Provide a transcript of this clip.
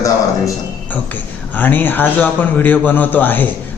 10-12 दिवसात. ओके. आणि हा जो आपण व्हिडिओ बनवतो आहे.